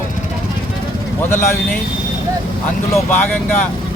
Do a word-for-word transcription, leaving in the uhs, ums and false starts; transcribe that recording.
మొదలైనవి. అందులో భాగంగా.